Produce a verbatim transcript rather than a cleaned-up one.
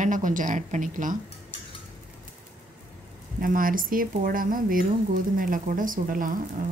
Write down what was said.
எண்ணெய் கொஞ்சம் ஆட் பண்ணிக்கலாம். நம்ம அரிசியே போடாமல் வெறும் கோதுமையில் கூட சுடலாம்.